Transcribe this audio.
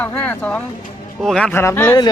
52 โอ้งานถนัดมาเลย